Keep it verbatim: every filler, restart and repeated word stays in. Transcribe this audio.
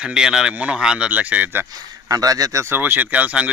थंडी येणार आहे, म्हणून हा अंदाज लक्षात घ्यायचा. आणि राज्यातील सर्व शेतकऱ्याला सांगू.